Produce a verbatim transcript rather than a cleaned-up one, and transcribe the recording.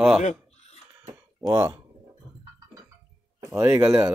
Ó. Ó. Aí, galera.